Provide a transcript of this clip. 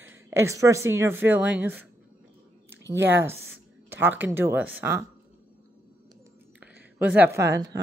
Expressing your feelings. Yes. Talking to us, huh? Was that fun?